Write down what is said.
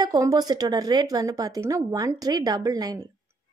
Combo செட்டோட rate வந்து பார்த்தீங்கன்னா 1399.